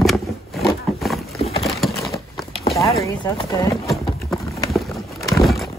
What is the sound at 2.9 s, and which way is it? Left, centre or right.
Clip-clop, centre.